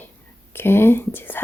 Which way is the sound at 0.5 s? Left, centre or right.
Centre.